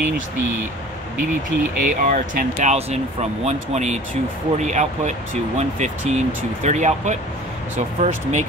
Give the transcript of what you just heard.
Change the BBP AR10000 from 120 240 output to 115 230 output. So first, make